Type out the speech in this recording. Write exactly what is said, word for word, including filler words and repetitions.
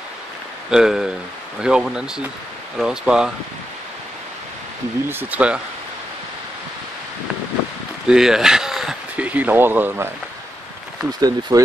Øh, og herovre på den anden side er der også bare de vildeste træer. Det er, det er helt overdrevet, mand. Fuldstændig.